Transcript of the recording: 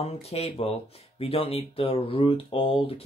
Cable. We don't need to route all the